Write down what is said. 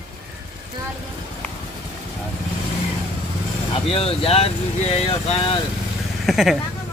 అయ్యో జాగ్రత్త అయ్యో.